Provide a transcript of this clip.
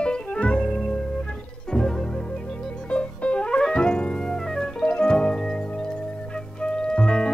(no speech)